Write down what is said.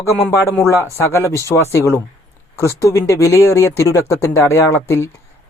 ലോകമെമ്പാടുമുള്ള സകല വിശ്വാസികളും ക്രിസ്തുവിന്റെ വിലയേറിയ തിരുരക്തത്തിന്റെ അടയാളത്തിൽ.